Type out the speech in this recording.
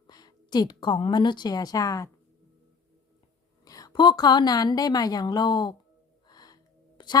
จิตของมนุษยชาติ พวกเขานั้นได้มายังโลก ช